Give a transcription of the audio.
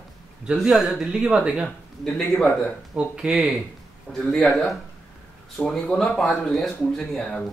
जल्दी आ जा, दिल्ली की बात है क्या? दिल्ली की बात है। ओके। जल्दी आ जा। सोनी को ना 5 बज गए, स्कूल से नहीं आया वो।